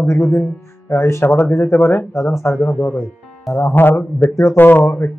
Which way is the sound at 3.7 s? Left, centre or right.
Left.